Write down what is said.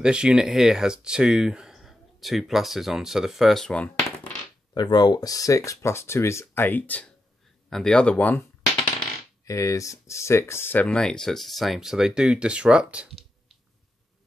This unit here has two pluses on. So the first one, they roll a 6 plus 2 is 8, and the other one is 6, 7, 8. So it's the same. So they do disrupt.